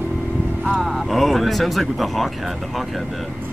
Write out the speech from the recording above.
Oh, that sounds like what the Hawk had. The Hawk had that.